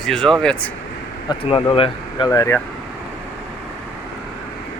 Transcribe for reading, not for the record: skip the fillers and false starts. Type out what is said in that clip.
Wieżowiec, a tu na dole galeria.